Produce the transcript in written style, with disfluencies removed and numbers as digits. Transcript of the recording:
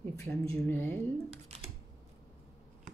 Les flammes jumelles.